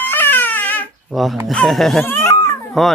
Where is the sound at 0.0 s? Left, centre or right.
Left.